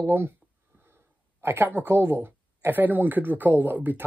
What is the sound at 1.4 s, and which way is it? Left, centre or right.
Speech, right.